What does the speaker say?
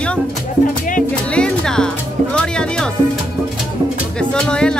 Yo también. Qué linda. Gloria a Dios. Porque solo Él.